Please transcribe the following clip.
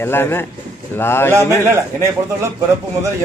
எல்லாமே எல்லாமே இல்லை. என்னைய பொறுத்தவரை பிறப்பு முதல்.